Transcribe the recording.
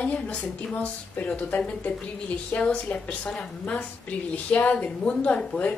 Nos sentimos pero totalmente privilegiados y las personas más privilegiadas del mundo al poder